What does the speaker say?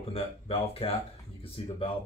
Open that valve cap, you can see the valve.